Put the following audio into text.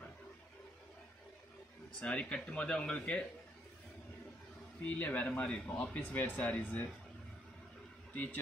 Sorry கட்டும் போது உங்களுக்கு ஃபீலே வேறு மாதிரி இருக்கும். Office wear sarees, teacher.